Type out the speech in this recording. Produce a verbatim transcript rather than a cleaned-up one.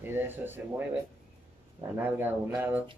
Y de eso se mueve la nalga a un lado.